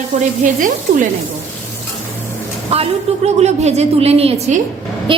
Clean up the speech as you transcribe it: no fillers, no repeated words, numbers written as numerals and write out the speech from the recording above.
করে ভেজে তুলে নেব। আলুর টুকরোগুলো ভেজে তুলে নিয়েছি।